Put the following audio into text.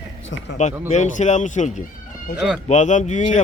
Bak benim selamımı söyleyeceğim. Evet. Bu adam düğün